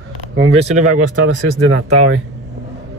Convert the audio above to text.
Vamos ver se ele vai gostar da cesta de Natal, hein?